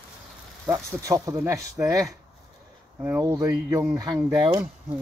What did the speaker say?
That's the top of the nest there, and then all the young hang down.